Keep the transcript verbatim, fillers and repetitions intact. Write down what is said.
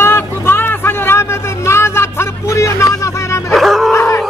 ڪنڀار اسان جو رامي تي ناز آ، ٿر پوري ناز اسان جي رامي تي۔